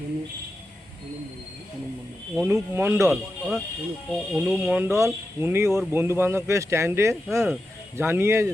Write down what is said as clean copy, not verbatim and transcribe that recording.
অনুপ মণ্ডল, হ্যাঁ, অনুপ মণ্ডল, উনি ওর বন্ধুবান্ধবকে স্ট্যান্ডে, হ্যাঁ, জানিয়ে।